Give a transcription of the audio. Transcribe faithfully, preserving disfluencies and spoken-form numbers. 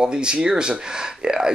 All these years, and